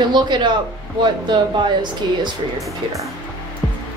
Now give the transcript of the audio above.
Look it up what the BIOS key is for your computer.